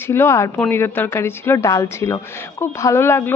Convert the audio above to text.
ছিল, আর পনিরের তরকারি ছিল, ডাল ছিল। খুব ভালো লাগলো।